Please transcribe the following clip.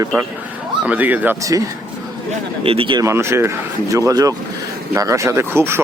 ব্যাপার। আমরা এদিকে যাচ্ছি, এদিকের মানুষের যোগাযোগ ঢাকার সাথে খুব।